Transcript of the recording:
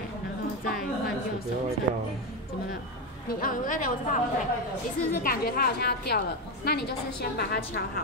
然后再换右手侧。怎么了？你哦，我知道，对，你是不是感觉它好像要掉了？那你就是先把它敲好。